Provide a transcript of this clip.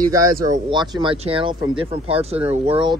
You guys are watching my channel from different parts of the world.